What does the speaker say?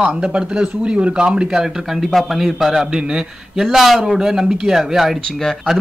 அந்த படத்துல சூரி ஒரு காமெடி கேரக்டர் கண்டிப்பா பண்ணியிருப்பாரு அப்படின்னு எல்லாரோட நம்பிக்கையாகவே ஆயிடுச்சுங்க. அது